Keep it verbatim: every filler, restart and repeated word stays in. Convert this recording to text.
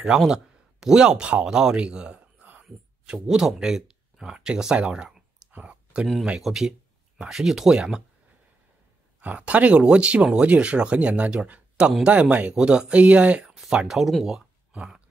然后呢，不要跑到这个就武统这个啊这个赛道上啊，跟美国拼啊，实际拖延嘛。啊，它这个逻基本逻辑是很简单，就是等待美国的 A I 反超中国啊。